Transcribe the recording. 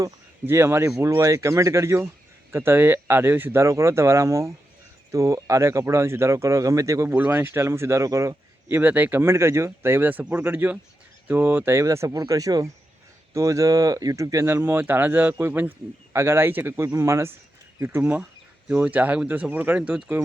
જે અમારી ભૂલ હોય એ કમેન્ટ કરજો કે તમે આ રહ્યો સુધારો કરો તમારામાં, તો આરે કપડાનો સુધારો કરો, ગમે તે કોઈ બોલવાની સ્ટાઇલમાં સુધારો કરો, એ બધા તમે કમેન્ટ કરજો, તો એ બધા સપોર્ટ કરજો. તો તમે બધા સપોર્ટ કરશો તો જ યુટ્યુબ ચેનલમાં તારા જ કોઈ પણ આગળ આવી શકે કોઈ પણ માણસ યુટ્યુબમાં. જો ચાહક મિત્રો સપોર્ટ કરે ને તો જ કોઈ.